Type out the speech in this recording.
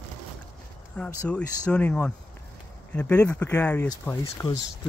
Absolutely stunning one. In a bit of a precarious place because